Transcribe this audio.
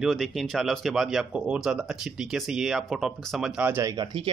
देखें इंशाल्लाह उसके बाद ये आपको और ज़्यादा अच्छी तरीके से ये आपको टॉपिक समझ आ जाएगा, ठीक है।